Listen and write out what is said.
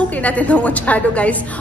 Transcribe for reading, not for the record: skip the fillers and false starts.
Okay natin itong machado, guys.